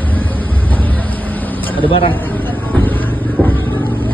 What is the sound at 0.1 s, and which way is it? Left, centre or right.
Vehicle, left.